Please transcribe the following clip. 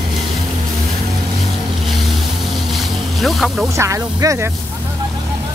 Nước không đủ xài luôn, ghê thiệt.